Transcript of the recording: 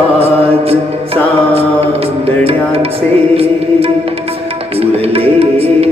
आज चांदण्याचे उरले.